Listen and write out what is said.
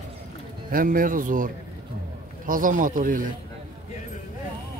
Hamma yeri zo'r. Toza motor ele.